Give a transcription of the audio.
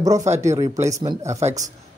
Fibrofatty replacement affects